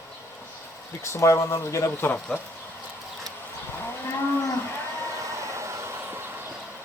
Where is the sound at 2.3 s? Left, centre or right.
Centre.